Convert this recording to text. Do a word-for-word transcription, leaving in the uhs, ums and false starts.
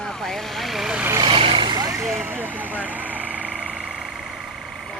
பயிரெல்லாம் எவ்வளோ சூப்பராக பச்சை பசேல்னு இருக்குன்னு பாரு.